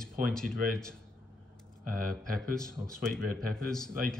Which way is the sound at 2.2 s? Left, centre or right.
Centre.